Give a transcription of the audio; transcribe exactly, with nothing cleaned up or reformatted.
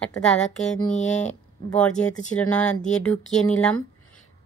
একটা দাদাকে নিয়ে, বর যেহেতু ছিল না, দিয়ে ঢুকিয়ে নিলাম।